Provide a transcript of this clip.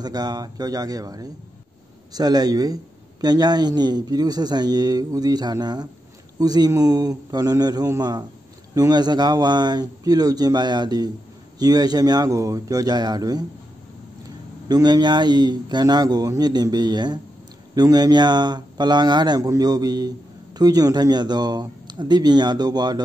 စကားပြောကြားခဲ့ပါတယ်။ဆက်လက်၍ပြန်ကြားရေးနှင့်ပြည်သူ့ဆက်ဆံရေးဦးစီးဌာနဦးစီးမှူးဒေါ်နွယ်နွယ်ထွန်းမှလူငယ်စကားဝိုင်းပြုလုပ်ကျင်းပရသည့်ရည်ရွယ်ချက်များကိုပြောကြားရာတွင်လူငယ်များ၏ကဏ္ဍကိုမြင့်တင်ပေးရန်လူငယ်များပလာငါးတန်ဖွံ့ဖြိုးပြီးထူးချွန်ထက်မြက်သောအသိပညာတိုးပွားသော။